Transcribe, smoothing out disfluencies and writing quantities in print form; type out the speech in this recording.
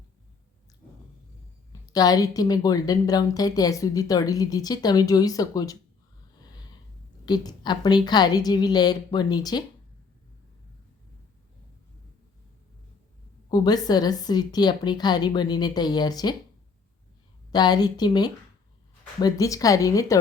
તો આ રીતે મેં ગોલ્ડન બ્રાઉન થાય ત્યાં સુધી તળી લીધી છે. તમે જોઈ શકો છો કે આપણી ખારી જેવી લેયર બની છે. ખૂબ જ સરસ રીતથી આપણી ખારી બનીને તૈયાર છે. તો આ રીતથી મેં બધી જ ખારીને તળી.